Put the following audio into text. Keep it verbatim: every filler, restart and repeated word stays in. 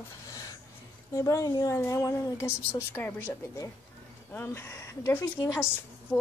They brand new, and I want to get some subscribers up in there. Um, Jeffrey's Game has four.